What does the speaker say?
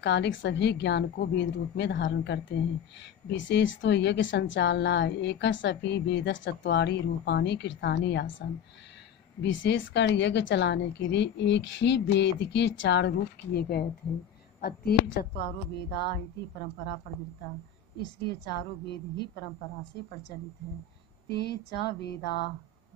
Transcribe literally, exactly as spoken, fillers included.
कालिक सभी ज्ञान को वेद रूप में धारण करते हैं। विशेष तो यज्ञ संचालनाय एकस्य अपि वेदस्य चत्वारि रूपाणि कृतानि आसन्। विशेषकर यज्ञ चलाने के लिए एक ही वेद के चार रूप किए गए थे। अतएव चत्वारो वेदा इति परंपरा प्रवृत्ता, इसलिए चारों वेद ही परंपरा से प्रचलित है। ते च वेदाः।